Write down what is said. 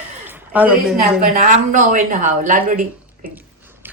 હાલો બેન. કૃષ્ણા પણ આમ ન હોય ને હાવ લાડુડી.